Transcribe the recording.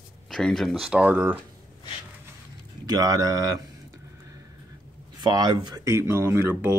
Changing the starter. Got 5 8mm bolts.